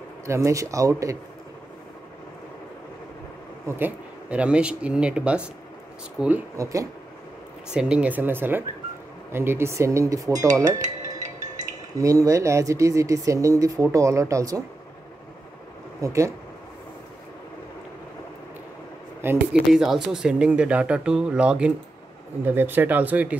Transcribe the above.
Ramesh out at, okay, Ramesh in at bus school. Okay, sending SMS alert, and it is sending the photo alert. Meanwhile, as it is, it is sending the photo alert also. Okay, and it is also sending the data to login in the website also. It is.